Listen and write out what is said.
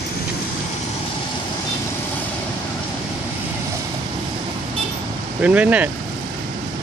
වෙන්නේ නැහැ.